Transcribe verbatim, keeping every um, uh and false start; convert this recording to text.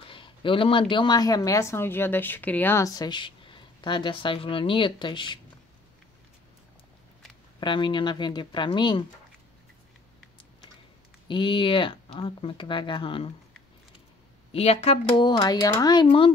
Eu lhe mandei uma remessa no Dia das Crianças, tá? Dessas lonitas, pra menina vender pra mim. E... Ah, como é que vai agarrando? E acabou. Aí ela, ai, manda.